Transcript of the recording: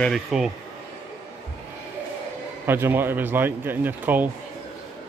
Very cool. Imagine what it was like getting your call.